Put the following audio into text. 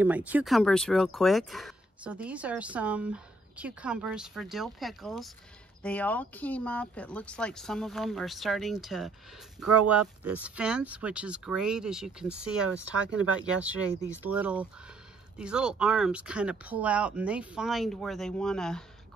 My cucumbers real quick. So these are some cucumbers for dill pickles. They all came up. It looks like some of them are starting to grow up this fence, which is great. As you can see, I was talking about yesterday, these little arms kind of pull out and they find where they want to